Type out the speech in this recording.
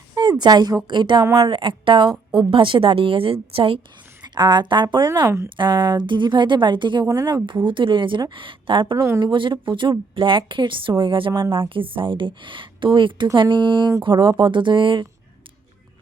যাই হোক, এটা আমার একটা অভ্যাসে দাঁড়িয়ে গেছে, যাই। আর তারপরে না দিদিভাইদের বাড়ি থেকে ওখানে না ভুরু তুলে এনেছিলো, তারপরে উনি বলছিল প্রচুর ব্ল্যাক হেডস হয়ে গেছে আমার নাকের সাইডে, তো একটুখানি ঘরোয়া পদ্ধতির।